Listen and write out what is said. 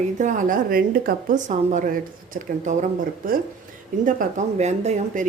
இதனால் 2 கப்பு சாம்பார் எடுத்து வச்சுருக்கேன், துவரம் பருப்பு. இந்த பக்கம் வெந்தயம் பெரிய.